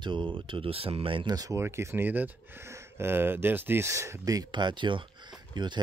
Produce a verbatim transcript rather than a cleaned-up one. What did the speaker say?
to, to do some maintenance work if needed. Uh, there's this big patio. You would